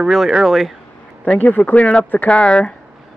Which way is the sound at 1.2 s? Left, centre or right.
Left.